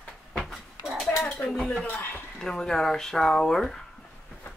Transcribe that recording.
Bathroom be looking like. Then we got our shower.